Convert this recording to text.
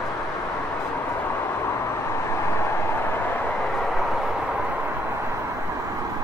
(no speech)